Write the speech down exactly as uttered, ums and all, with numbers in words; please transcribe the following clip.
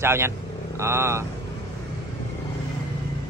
Sao nhanh. À.